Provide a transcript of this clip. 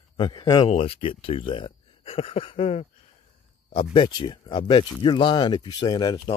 Let's get to that. I bet you, you're lying if you're saying that it's not.